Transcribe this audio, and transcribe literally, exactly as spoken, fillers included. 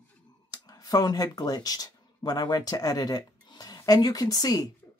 Phone had glitched when I went to edit it. And you can see